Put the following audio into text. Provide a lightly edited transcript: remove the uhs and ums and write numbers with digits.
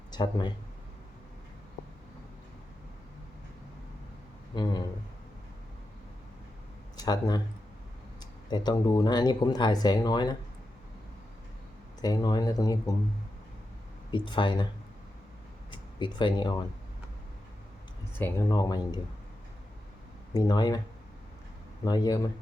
ชัดไหม ชัดนะ แต่ต้องดูนะ อันนี้ผมถ่ายแสงน้อยนะ แสงน้อยนะ ตรงนี้ผมปิดไฟนะ ปิดไฟนีออน แสงข้างนอกมาอย่างเดียว มีน้อยไหม น้อยเยอะไหม